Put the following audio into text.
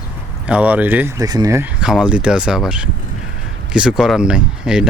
আবার এরে দেখছেন খামাল দিতে আছে, আবার কিছু করার নাই। এই।